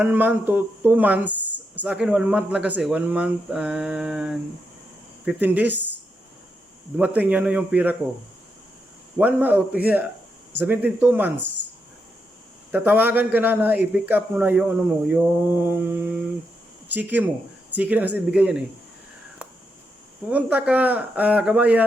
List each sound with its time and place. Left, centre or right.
0.0 s a man's voice: centre
6.9 s a man's voice: centre
9.1 s a man's voice: centre
11.3 s speech: right
12.7 s a man's voice: centre
20.3 s speech: centre